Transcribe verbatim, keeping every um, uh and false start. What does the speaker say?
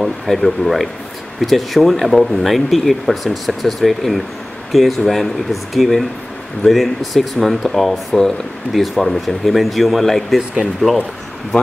Hydrochloride, which has shown about ninety-eight percent success rate in case when it is given within six months of uh, this formation. Hemangioma like this can block one.